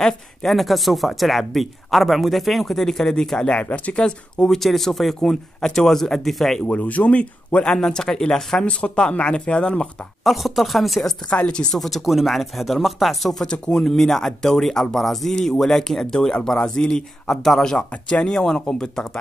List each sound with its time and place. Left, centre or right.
0.0 s speech: centre
3.6 s speech: left
4.5 s speech: centre
6.7 s speech: left
7.7 s speech: centre
8.6 s speech: left
10.2 s speech: centre
11.2 s speech: left
11.8 s speech: centre
13.3 s speech: centre